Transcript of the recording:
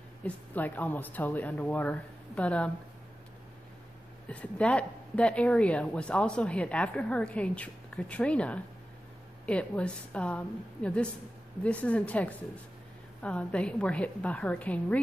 It's like almost totally underwater. But that area was also hit after Hurricane Katrina. It was, you know, this is in Texas. They were hit by Hurricane Rita.